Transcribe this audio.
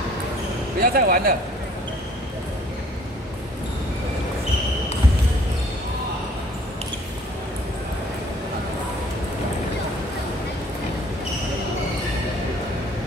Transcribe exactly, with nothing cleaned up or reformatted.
不要再玩了。